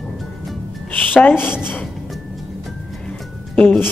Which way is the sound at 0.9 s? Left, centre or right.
Left.